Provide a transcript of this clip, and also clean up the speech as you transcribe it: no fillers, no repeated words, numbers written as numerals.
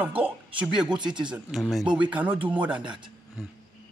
Of God should be a good citizen. Amen. But we cannot do more than that.